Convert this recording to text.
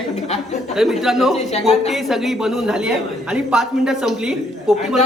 तर मित्रांनो, पोपटी सगळी बनवून झाली आहे आणि 5 मिनिटात संपली पोपटी.